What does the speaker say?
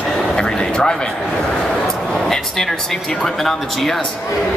Everyday driving. And standard safety equipment on the GS.